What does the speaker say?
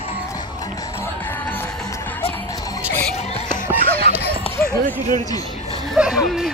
रडची रडची.